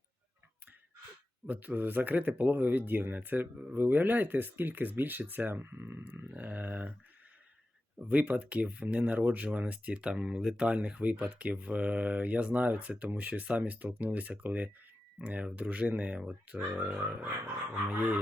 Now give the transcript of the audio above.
От закрите пологове відділення. Це ви уявляєте, скільки збільшиться випадків ненароджуваності, там, летальних випадків. Я знаю це, тому що і самі столкнулися, коли в дружини, от, у моєї.